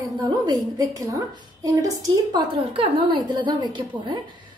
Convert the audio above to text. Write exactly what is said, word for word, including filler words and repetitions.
இருந்தாலும் வை வைக்கலாம். என்கிட்ட ஸ்டீல் பாத்திரம் இருக்குது, அதனால நான் இதில் தான் வைக்க போகிறேன்.